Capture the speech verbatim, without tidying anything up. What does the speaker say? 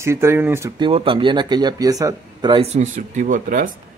Sí trae un instructivo, también aquella pieza trae su instructivo atrás.